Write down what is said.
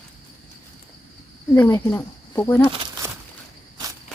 เรื่องไหนพี่น้องปลูกไว้เนาะ